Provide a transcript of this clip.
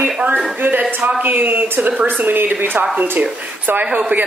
Aren't good at talking to the person we need to be talking to. So I hope, again,